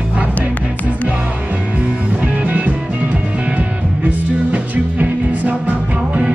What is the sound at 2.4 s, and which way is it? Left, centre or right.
Music, right.